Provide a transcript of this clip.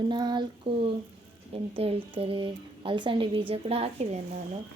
4 ಎಂತ ಹೇಳ್ತಾರೆ ಅಲಸಂಡೆ ಬೀಜ ಕೂಡ ಹಾಕಿದ್ದೇನೆ ನಾನು.